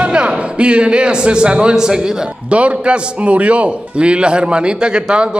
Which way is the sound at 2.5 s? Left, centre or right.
Right.